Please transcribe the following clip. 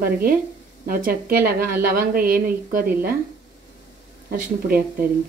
ಸಾಂಬಾರಿಗೆ ನಾವು ಚಕ್ಕೆ ಲವಂಗ ಏನು ಇಕ್ಕೋದಿಲ್ಲ. ಅರಿಶಿನ ಪುಡಿ ಹಾಕ್ತಾಯಿದ್ದೀನಿ.